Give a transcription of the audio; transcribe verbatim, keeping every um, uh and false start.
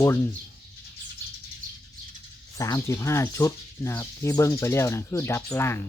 บน สามสิบห้า ชุดนะครับที่เบิ้งไปแล้วนะคือดับล่าง